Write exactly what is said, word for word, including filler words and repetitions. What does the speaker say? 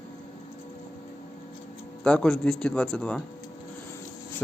Також двісті двадцять два.